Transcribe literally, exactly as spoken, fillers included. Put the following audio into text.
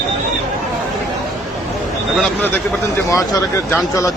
এখন আপনারা দেখতে পাচ্ছেন যে মহাসড়কের যান চলাচল।